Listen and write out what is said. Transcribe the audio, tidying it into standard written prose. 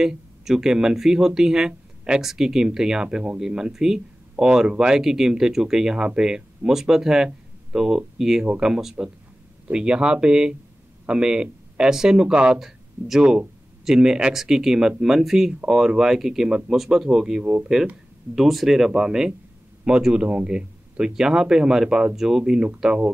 चूँकि मनफी होती हैं, x की कीमतें यहाँ पे होंगी मनफी और y की कीमतें चूँकि यहाँ पे मुस्बत है तो ये होगा मुस्बत। तो यहाँ पे हमें ऐसे नुकात जो जिनमें x की कीमत मनफी और y की कीमत मुस्बत होगी वो फिर दूसरे रबा में मौजूद होंगे। तो यहाँ पे हमारे पास जो भी नुक्ता होगा।